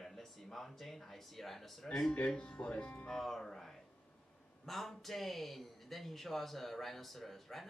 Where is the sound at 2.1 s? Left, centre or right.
Left.